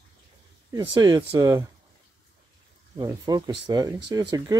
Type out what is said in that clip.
You can see it's a, let me focus that. You can see it's a good